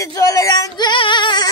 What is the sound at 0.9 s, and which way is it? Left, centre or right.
Music, left.